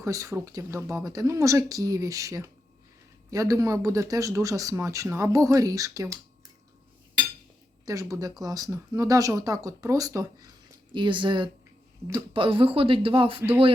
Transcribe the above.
Фруктів додати. Ну, може, ківі ще. Я думаю, буде теж дуже смачно. Або горішків. Теж буде класно. Ну, навіть отак от просто виходить двоє.